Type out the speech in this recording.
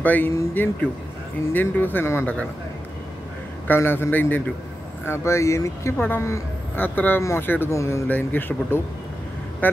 അപ്പോൾ Indian 2 cinema ഉണ്ടാക്കാണ്, കമൽഹാസന്റെ Indian 2. അപ്പോൾ എനിക്ക് പടം അത്ര മോശമായിട്ട് തോന്നിയൊന്നുമില്ല, എനിക്കിഷ്ടപ്പെട്ടു.